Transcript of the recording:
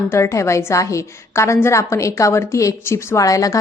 अंतर ठेवायचं आहे, कारण जर आपण एकावरती एक चिप्स वाळायला.